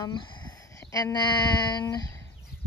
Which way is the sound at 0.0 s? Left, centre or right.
Centre.